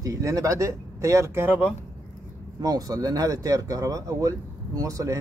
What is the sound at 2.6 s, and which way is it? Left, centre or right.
A man's voice, right.